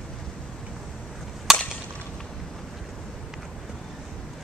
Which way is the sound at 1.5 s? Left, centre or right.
Centre.